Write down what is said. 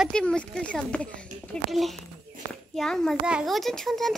बहुत ही मुश्किल शब्द है लिटरली। यार मज़ा आएगा। वो जो छोटा।